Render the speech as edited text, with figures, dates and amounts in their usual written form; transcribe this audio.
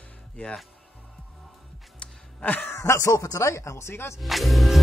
Yeah. That's all for today, and we'll see you guys.